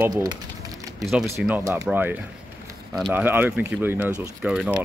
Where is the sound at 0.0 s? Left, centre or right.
Centre.